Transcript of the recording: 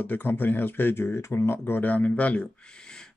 The company has paid you. It will not go down in value.